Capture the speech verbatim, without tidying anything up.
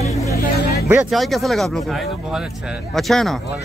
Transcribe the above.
भैया चाय कैसा लगा आप लोग को? चाय तो बहुत अच्छा है। अच्छा है ना?